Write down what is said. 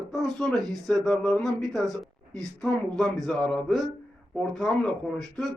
Ondan sonra hissedarlarından bir tanesi İstanbul'dan bizi aradı. Ortağımla konuştuk.